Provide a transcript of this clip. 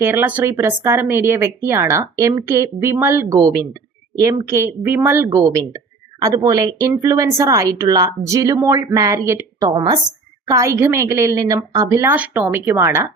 കേരളശ്രീ പുരസ്കാരം നേടിയ വ്യക്തിയാണ് MK Vimal Govind. MK Vimal Govind. അതുപോലെ ഇൻഫ്ലുവൻസർ ആയിട്ടുള്ള ജിലുമോൾ മാരിയറ്റ് തോമസ്, കായിക മേഖലയിൽ നിന്നും അഭിലാഷ് ടോമിക്കുമാണ്.